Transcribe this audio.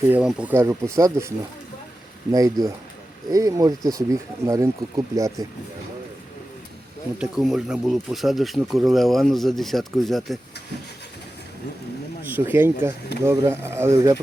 Я вам покажу посадочну, найду. І можете собі на ринку купляти. Ось таку можна було посадочну королеву Анну за десятку взяти. Сухенька, добра, але вже.